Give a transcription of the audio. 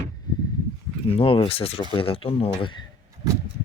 Нове все зробили, то нове.